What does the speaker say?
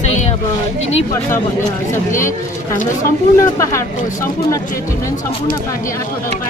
चाहिँ अब दिनैपर्छ भन्ने हिसाबले हाम्रो सम्पूर्ण पहाडको सम्पूर्ण ट्रेड युनियन, सम्पूर्ण पार्टी, आठवटा।